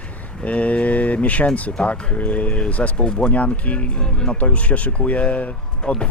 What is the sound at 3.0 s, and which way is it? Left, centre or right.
Speech, left.